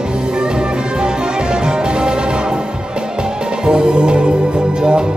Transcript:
어두운.